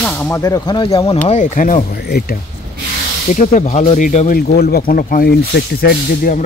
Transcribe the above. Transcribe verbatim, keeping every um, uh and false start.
না, আমাদের ওখানেও যেমন হয় এখানেও হয়। এটা এটাতে ভালো রিডোমিল গোল্ড বা কোনো ইনসেকটিসাইড যদি আমরা।